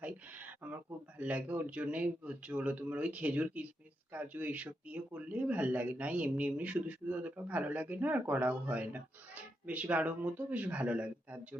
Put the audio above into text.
খাই, আমার খুব ভালো লাগে। ওর জন্যেই হচ্ছে হলো তোমার ওই খেজুর, কিশমিশ, কাজু এইসব দিয়ে করলেই ভালো লাগে, নাই এমনি এমনি শুধু শুধু অতটা ভালো লাগে না, আর করাও হয় না। বেশ গাঢ় মতো বেশ ভালো লাগে তার জন্য।